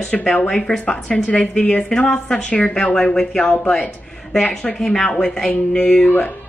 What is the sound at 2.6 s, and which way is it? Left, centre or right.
Speech, left.